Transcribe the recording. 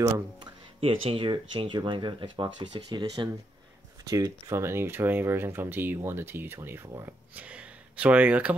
Yeah, change your Minecraft Xbox 360 edition from any version from TU1 to TU24. So a couple.